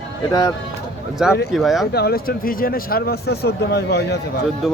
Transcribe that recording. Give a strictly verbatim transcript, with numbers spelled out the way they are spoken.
এটার জাত কি ভাইয়া? এটা হলস্টাইন ফ্রিজিয়ানের ষাঁড় বাচ্চা, চোদ্দ মাস বয়স আছে ভাই। চোদ্দ।